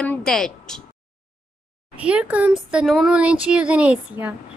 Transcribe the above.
Dead. Here comes the non-voluntary euthanasia.